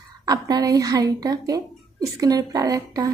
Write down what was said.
আপনারা এই হাঁড়িটাকে স্ক্রিনের উপর আর একটা।